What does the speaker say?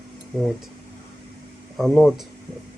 От. Анод.